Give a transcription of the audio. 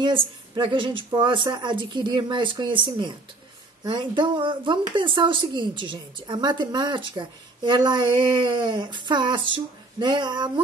Para que a gente possa adquirir mais conhecimento. Tá? Então, vamos pensar o seguinte, gente. A matemática, ela é fácil, né?